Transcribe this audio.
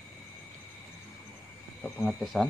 Untuk pengetesan.